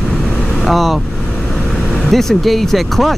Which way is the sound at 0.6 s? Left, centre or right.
Centre.